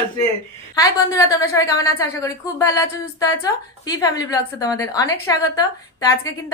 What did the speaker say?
High বন্ধুরা, তোমরা সবাই কেমন আছো? আশা করি খুব ভালো আছো, সুস্থ আছো। পি ফ্যামিলি ব্লগসে তোমাদের অনেক স্বাগত। তো আজকে কিন্তু